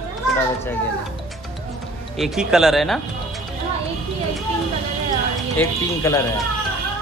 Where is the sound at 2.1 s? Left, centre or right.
Centre.